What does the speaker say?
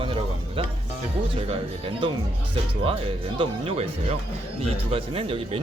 이라고 합니다. 그리고 저희가 여기 랜덤 디저트와 랜덤 음료가 있어요. 근데 이 두 가지는 여기 메뉴.